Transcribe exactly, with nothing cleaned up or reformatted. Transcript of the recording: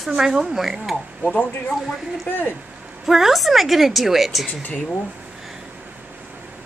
For my homework. No. Well, don't do your homework in the bed. Where else am I gonna do it? Kitchen table.